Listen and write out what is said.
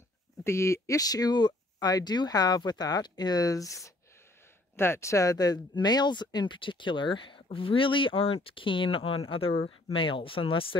The issue I do have with that is that the males in particular really aren't keen on other males unless